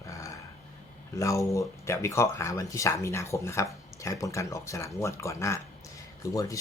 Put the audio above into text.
เราจะวิเคราะห์หาวันที่ 3 มีนาคมนะครับ ใช้ผลการออกสลากงวดก่อนหน้า คืองวดที่